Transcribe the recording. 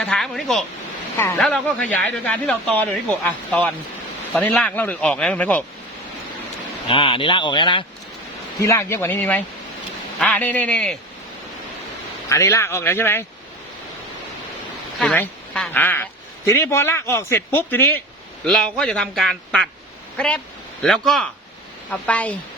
ระถางแบบนี้โกะ ค่ะ แล้วเราก็ขยายโดยการที่เราตอนแบบนี้โกะอ่ะตอนนี้รากเราดึกออกแล้วไหมโกะ นี่รากออกแล้วนะ ที่รากเยอะกว่านี้มีไหม นี่ อันนี้รากออกแล้วใช่ไหม เห็นไหม ค่ะ ทีนี้พอรากออกเสร็จปุ๊บทีนี้ เราก็จะทำการตัด แกร็บ แล้วก็ เอาไป